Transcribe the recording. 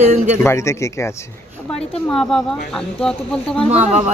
বাড়িতে কে কে আছে? বাড়িতে মা বাবা, আমি তো অত বলতে পারবো না।